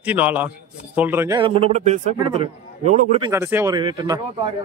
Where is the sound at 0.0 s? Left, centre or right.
Centre.